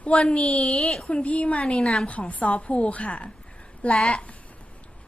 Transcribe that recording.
วันนี้คุณพี่มาในนามของซอพูค่ะ และ